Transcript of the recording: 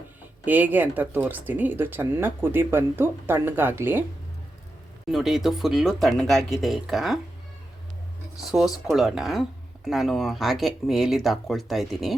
ಹೇಗೆ ಅಂತ ತೋರಿಸ್ತೀನಿ. ಇದು ಚೆನ್ನಾಗಿ ಕುದಿ ಬಂದು ತಣ್ಣಗಾಗಲಿ. ನೋಡಿ, ಇದು ಫುಲ್ಲು ತಣ್ಣಗಾಗಿದೆ. ಈಗ ಸೋಸ್ಕೊಳ್ಳೋಣ. ನಾನು ಹಾಗೆ ಮೇಲಿದ್ದು ಹಾಕ್ಕೊಳ್ತಾ ಇದ್ದೀನಿ.